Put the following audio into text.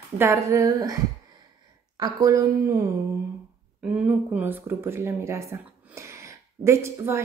Dar acolo nu cunosc grupurile mireasa. Deci vă